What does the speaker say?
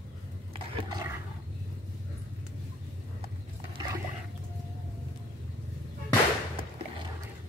(no speech)